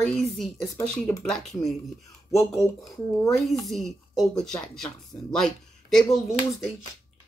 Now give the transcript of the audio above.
Crazy, especially the black community, will go crazy over Jack Johnson. Like, they will lose their.